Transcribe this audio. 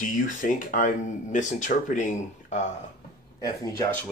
Do you think I'm misinterpreting Anthony Joshua?